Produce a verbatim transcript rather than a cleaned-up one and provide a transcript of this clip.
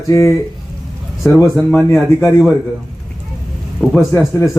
चे सर्व सन्माननीय अधिकारी वर्ग, उपस्थित असलेले.